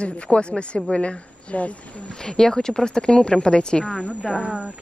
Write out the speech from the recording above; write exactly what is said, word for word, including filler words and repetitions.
В космосе были. Сейчас. Я хочу просто к нему прям подойти. А, ну да.